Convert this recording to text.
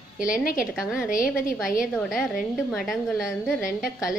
இதில் என்ன கேட்டிருக்காங்கன்னா, ரேவதி வயதோட 2 மடங்குலேருந்து 2 கழிச்சா.